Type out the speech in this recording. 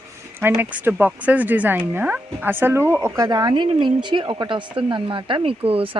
And next boxes design. అసలు ఒకదానిని మించి ఒకటి వస్తుందన్నమాట మీకు.